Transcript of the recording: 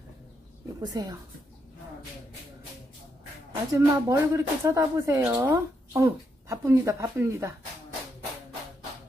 이거 보세요. 아줌마 뭘 그렇게 쳐다보세요? 어우, 바쁩니다, 바쁩니다.